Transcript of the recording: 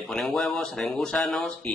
Ponen huevos, salen gusanos y